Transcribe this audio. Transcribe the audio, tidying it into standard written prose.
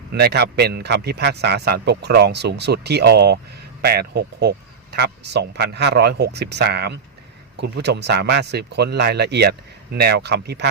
นะครับเป็นคำพิพากษาศาลปกครองสูงสุดที่อ 866/2563 คุณผู้ชมสามารถสืบค้นรายละเอียดแนวคำพิพาก